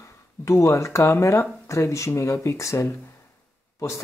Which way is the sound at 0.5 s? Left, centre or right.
Left.